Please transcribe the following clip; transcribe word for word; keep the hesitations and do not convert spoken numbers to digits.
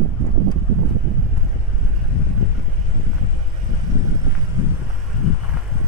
(no speech)